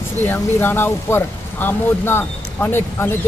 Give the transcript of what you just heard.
Shri MV Rana ઉપર આમોદના અનેક અનેક.